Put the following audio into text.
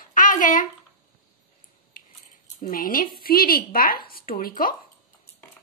आ गया। मैंने फिर एक बार स्टोरी को।